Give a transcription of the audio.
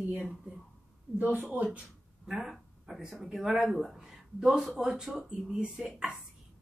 Siguiente, 2.8, ¿ah? Para que se me quedó la duda. 2.8 y dice así.